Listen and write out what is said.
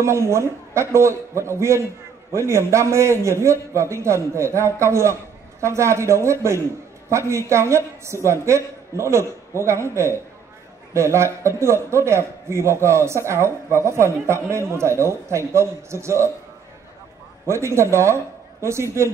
Mong muốn các đội vận động viên với niềm đam mê, nhiệt huyết và tinh thần thể thao cao thượng tham gia thi đấu hết mình, phát huy cao nhất sự đoàn kết, nỗ lực, cố gắng để để lại ấn tượng tốt đẹp vì màu cờ sắc áo và góp phần tạo nên một giải đấu thành công rực rỡ. Với tinh thần đó, tôi xin tuyên.